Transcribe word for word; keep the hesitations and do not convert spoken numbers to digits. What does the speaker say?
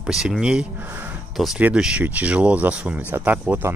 Посильней, то следующую тяжело засунуть. А так вот она.